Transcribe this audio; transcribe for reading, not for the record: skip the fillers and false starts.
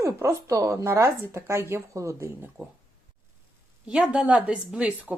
Просто наразі така є в холодильнику. Я дала десь близько